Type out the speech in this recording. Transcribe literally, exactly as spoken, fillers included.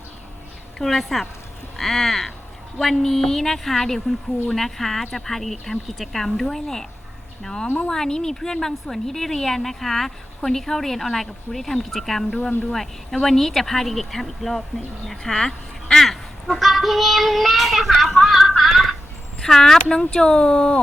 โทรศัพท์อ่าวันนี้นะคะเดี๋ยวคุณครูนะคะ จะพาเด็กๆทำกิจกรรมด้วยแหละ เนาะเมื่อวานนี้มีเพื่อนบางส่วนที่ได้เรียนนะคะ คนที่เข้าเรียนออนไลน์กับครูได้ทำกิจกรรมร่วมด้วยแล้ววันนี้จะพาเด็กๆทำอีกรอบหนึ่งนะคะอ่ะ หนูกับพี่เนมแม่ไปหาพ่อครับ ครับน้องโจ